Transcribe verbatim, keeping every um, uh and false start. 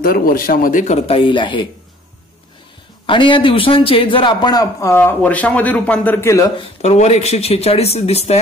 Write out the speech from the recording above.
वर्षामध्ये करता येईल आहे. आणि या दिवसांचे जर आपण वर्षामध्ये रूपांतर केलं तर वर एकशे छेचाळीस दिसत आहे.